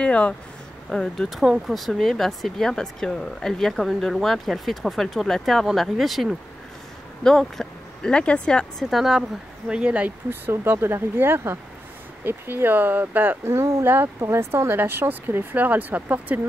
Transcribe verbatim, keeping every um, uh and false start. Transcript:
Euh, euh, de trop en consommer, bah, c'est bien parce qu'elle vient quand même de loin, puis elle fait trois fois le tour de la terre avant d'arriver chez nous. Donc l'acacia, c'est un arbre, vous voyez là, il pousse au bord de la rivière. Et puis euh, bah, nous là, pour l'instant, on a la chance que les fleurs, elles soient à portée de main.